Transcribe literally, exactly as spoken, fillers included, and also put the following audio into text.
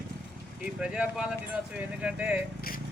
ఈ ప్రజాపాలన దినోత్సవం ఎందుకంటే.